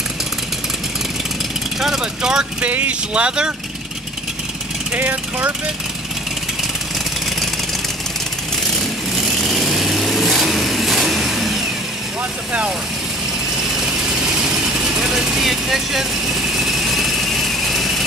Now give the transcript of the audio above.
Kind of a dark beige leather, tan carpet. Lots of power. MSC ignition.